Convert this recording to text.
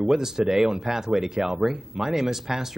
With us today on Pathway to Calvary. My name is Pastor